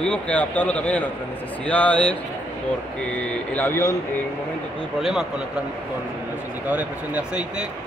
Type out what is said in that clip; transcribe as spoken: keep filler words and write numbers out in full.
Tuvimos que adaptarlo también a nuestras necesidades, porque el avión en un momento tuvo problemas con, nuestras, con los indicadores de presión de aceite.